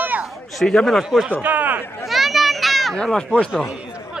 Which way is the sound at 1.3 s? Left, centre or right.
Right.